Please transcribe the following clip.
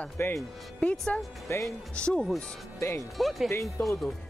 Tem. Pizza? Tem. Churros? Tem. Tem tudo.